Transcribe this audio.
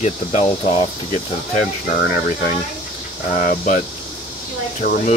Get the belt off to get to the tensioner and everything. But to remove